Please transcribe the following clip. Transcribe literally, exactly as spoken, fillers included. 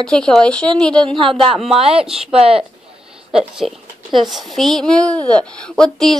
Articulation, he doesn't have that much, but let's see. His feet move with these.